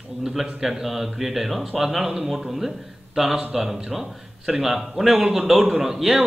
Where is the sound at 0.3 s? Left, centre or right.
Centre.